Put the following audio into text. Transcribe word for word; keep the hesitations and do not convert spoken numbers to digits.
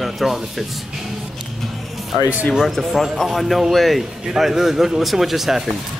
Gonna throw on the fits. All right, you see, we're at the front. Oh, no way. All right, literally, look, listen what just happened.